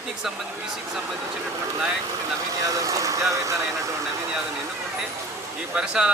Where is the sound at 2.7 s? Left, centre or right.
Right.